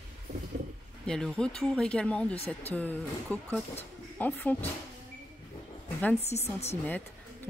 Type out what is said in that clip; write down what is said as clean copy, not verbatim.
Il y a le retour également de cette cocotte en fonte 26 cm.